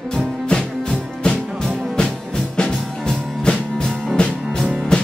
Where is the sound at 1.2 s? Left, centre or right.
Centre.